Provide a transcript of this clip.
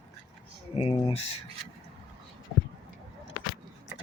Ось.